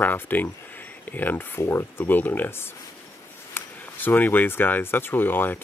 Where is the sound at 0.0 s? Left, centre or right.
Left.